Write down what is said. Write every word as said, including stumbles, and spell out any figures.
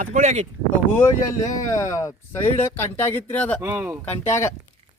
ಹತ್ಕೊಳ್ಳಿ ಆಗೈತಿ. ಹೋಗಿ ಅಲ್ಲಿ ಸೈಡ್ ಕಂಟ್ಯಾಗಿತ್ರಿ ಅದ. ಹ್ಮ್. ಕಂಟ್ಯಾಗ.